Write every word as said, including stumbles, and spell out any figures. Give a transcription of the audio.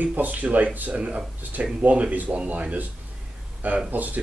He postulates, and I've just taken one of his one-liners, uh, positive.